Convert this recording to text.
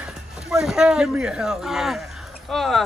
My head. Give me a hell yeah.